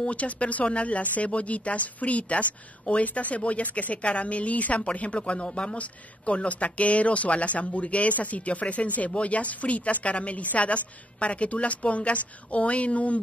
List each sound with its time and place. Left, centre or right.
0.0 s speech: left